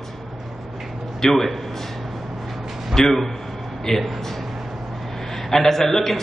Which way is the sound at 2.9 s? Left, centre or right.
Centre.